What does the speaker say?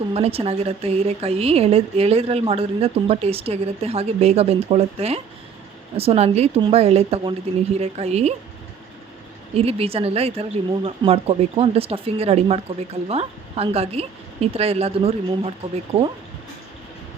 ತುಂಬಾ ಚೆನ್ನಾಗಿರುತ್ತೆ ಹೀರೆಕಾಯಿ. ಎಳೆದ್ರಲ್ಲಿ ಮಾಡೋದ್ರಿಂದ ತುಂಬ ಟೇಸ್ಟಿಯಾಗಿರುತ್ತೆ, ಹಾಗೆ ಬೇಗ ಬೆಂದ್ಕೊಳ್ಳುತ್ತೆ. ಸೊ ನಾನಿಲ್ಲಿ ತುಂಬ ಎಳೆ ತೊಗೊಂಡಿದ್ದೀನಿ ಹೀರೆಕಾಯಿ. ಇಲ್ಲಿ ಬೀಜನೆಲ್ಲ ಈ ಥರ ರಿಮೂವ್ ಮಾಡ್ಕೋಬೇಕು, ಅಂದರೆ ಸ್ಟಫಿಂಗ್ಗೆ ರೆಡಿ ಮಾಡ್ಕೋಬೇಕಲ್ವ, ಹಾಗಾಗಿ ಈ ಥರ ಎಲ್ಲದನ್ನು ರಿಮೂವ್ ಮಾಡ್ಕೋಬೇಕು.